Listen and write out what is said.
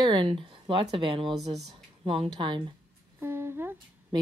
And lots of animals is a long time. Mm-hmm.